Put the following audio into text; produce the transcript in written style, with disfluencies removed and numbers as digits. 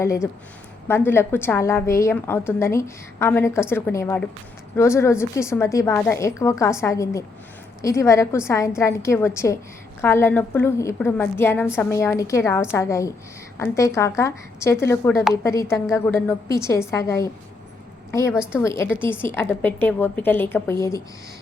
లేదు. మందులకు చాలా వ్యయం అవుతుందని ఆమెను కసురుకునేవాడు. రోజురోజుకీ సుమతి బాధ ఎక్కువ కాసాగింది. ఇది వరకు సాయంత్రానికే వచ్చే కాళ్ళనొప్పులు ఇప్పుడు మధ్యాహ్నం సమయానికే రాసాగాయి. అంతేకాక చేతులు కూడా విపరీతంగా కూడా నొప్పి చేయసాగాయి. ఏ వస్తువు ఎటు తీసి అటు పెట్టే ఓపిక లేకపోయేది.